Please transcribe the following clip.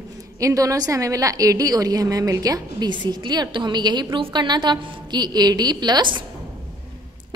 इन दोनों से हमें मिला AD और ये हमें मिल गया BC। Clear. तो हमें यही प्रूव करना था कि AD plus